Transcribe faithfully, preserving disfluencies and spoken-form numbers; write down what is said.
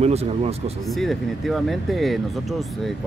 Menos en algunas cosas, ¿no? Sí, definitivamente nosotros eh,